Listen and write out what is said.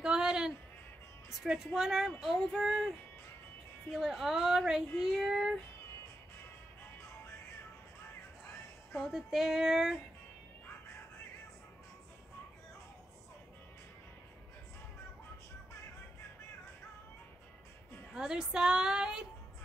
Go ahead and stretch one arm over. Feel it all right here. Hold it there. And the other side.